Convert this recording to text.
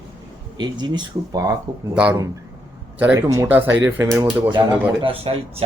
এই জিনিস খুব পাওয়া খুব কঠিন। দারুণ। যারা একটু মোটা সাইডের ফ্রেমের মধ্যে পছন্দ করে। যারা মোটা সাইজ।